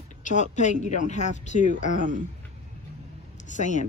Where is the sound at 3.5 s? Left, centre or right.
Left.